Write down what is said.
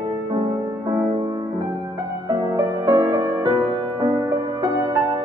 (no speech)